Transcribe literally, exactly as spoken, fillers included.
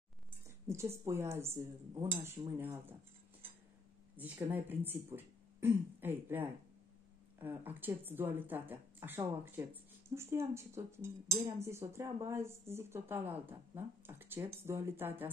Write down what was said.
De ce spui azi una și mâine alta? Zici că n-ai principuri. Ei, le ai. Accepți dualitatea. Așa o accepți. Nu știam ce tot. Ieri am zis o treabă, azi zic total alta. Da? Accepți dualitatea.